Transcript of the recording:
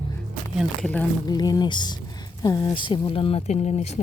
Yan, kailangan maglinis. Simulan natin linis.